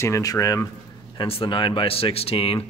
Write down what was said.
Inch rim, hence the 9x16.